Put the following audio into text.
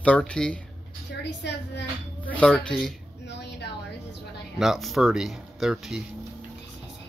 30. 37. 30 million dollars is what I have. Not 30. 30. This is